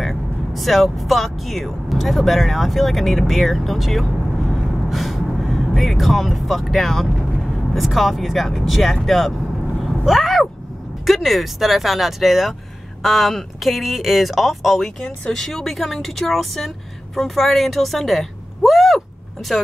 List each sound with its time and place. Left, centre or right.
0.0 s vehicle: centre
0.8 s speech: centre
9.8 s vehicle: centre
11.1 s speech: centre